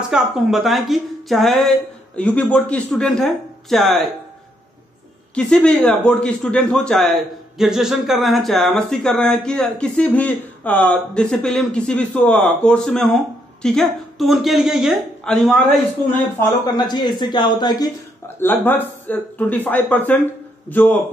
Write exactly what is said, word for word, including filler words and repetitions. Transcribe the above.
आज का आपको हम बताएं कि चाहे यूपी बोर्ड की स्टूडेंट है, चाहे किसी भी बोर्ड की स्टूडेंट हो, चाहे ग्रेजुएशन कर रहे हैं, चाहे M S C कर रहे हैं, कि किसी भी डिसिप्लिन, किसी भी कोर्स में हो, ठीक है, तो उनके लिए ये अनिवार्य है, इसको उन्हें फॉलो करना चाहिए। इससे क्या होता है कि लगभग पच्चीस परसेंट जो।